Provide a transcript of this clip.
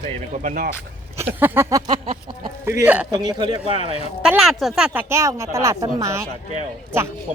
แต่เป็นคนบ้านนอก พี่พิมตรงนี้เขาเรียกว่าอะไรครับ ตลาดสวนสัตว์สระแก้วไงตลาดต้นไม้ สระแก้ว จ้ะ ผม